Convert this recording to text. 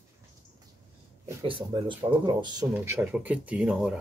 E questo è un bello spago grosso, non c'è il rocchettino, ora.